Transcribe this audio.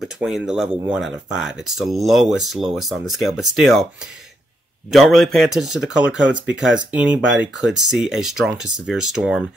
Between the level 1 out of 5. It's the lowest on the scale, but still, don't really pay attention to the color codes because anybody could see a strong to severe storm.